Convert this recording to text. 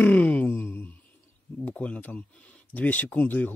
Буквально там 2 секунды.